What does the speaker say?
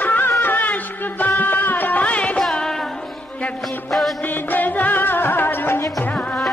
अश्कबार आएगा, कभी तो दिलदार उन्हें प्यार।